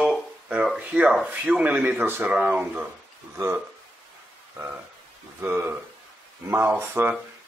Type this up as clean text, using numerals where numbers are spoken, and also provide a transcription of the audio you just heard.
So here, few millimeters around the mouth.